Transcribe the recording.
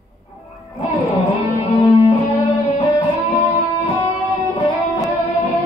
(no speech)